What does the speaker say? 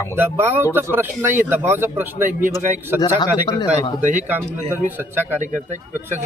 दबावचा प्रश्न नाही, दबावाचा प्रश्न नाही. मी बघा एक सच्चा कार्यकर्ता आहे. कुठेही काम केलं तर मी सच्चा कार्यकर्ता आहे. पक्षाचे.